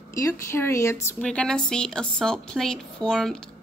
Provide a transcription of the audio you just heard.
Eukaryotes, we're gonna see a cell plate formed.